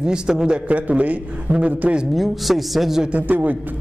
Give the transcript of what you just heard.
Prevista no Decreto-Lei número 3.688.